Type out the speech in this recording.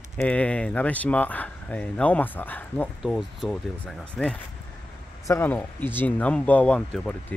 鍋島直正の銅像でございますね。佐賀の偉人ナンバーワンと呼ばれてい